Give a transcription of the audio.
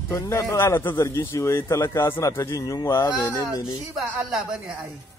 To na ana ta zargin shi wai talaka suna ta jin yunwa, mene mene. Shi ba Allah bane ai.